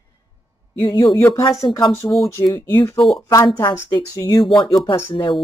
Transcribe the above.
Your person comes towards you, you feel fantastic, so you want your person there all